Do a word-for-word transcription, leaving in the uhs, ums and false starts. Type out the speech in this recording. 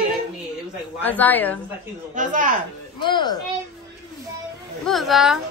It was like Isaiah. It was like he was Isaiah. Look. Look, Zaya.